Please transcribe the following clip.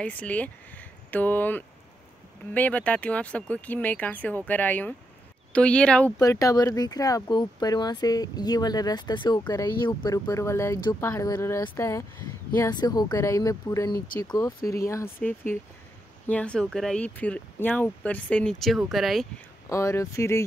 इसलिए। तो मैं बताती हूँ आप सबको कि मैं कहाँ से होकर आई हूँ। तो ये रहा ऊपर टावर दिख रहा है आपको, ऊपर वहाँ से ये वाला रास्ता से होकर आई, ये ऊपर ऊपर वाला जो पहाड़ वाला रास्ता है यहाँ से होकर आई मैं पूरा नीचे को, फिर यहाँ से, फिर यहाँ से होकर आई, फिर यहाँ ऊपर से नीचे होकर आई और फिर।